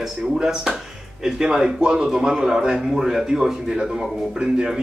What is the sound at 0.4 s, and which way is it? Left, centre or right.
A man's voice, centre.